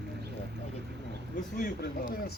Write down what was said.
Ні, так як і Ви свою пригнали.